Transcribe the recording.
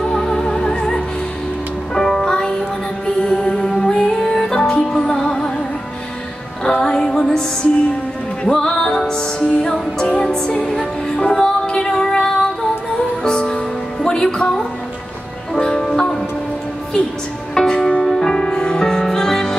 I wanna be where the people are. I wanna see what I see 'em dancing, walking around on those, what do you call 'em? Oh, feet.